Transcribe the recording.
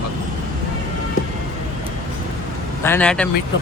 ત્રણ આઈટમ મીઠ.